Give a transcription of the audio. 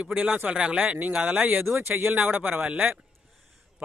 இப்படிலாம் சொல்கிறாங்களே, நீங்கள் அதெல்லாம் எதுவும் செய்யலைனா கூட பரவாயில்ல.